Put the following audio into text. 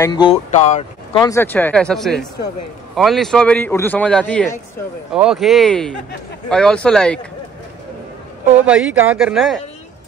Mango tart कौन सा अच्छा है सबसे? Only strawberry. उर्दू समझ आती है? Okay, I also like. ओ भाई कहाँ करना है?